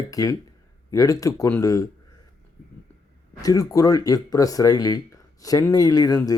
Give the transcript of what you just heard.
எடுத்துக்கொண்டு திருக்குறள் எக்ஸ்பிரஸ் ரயிலில் சென்னையிலிருந்து.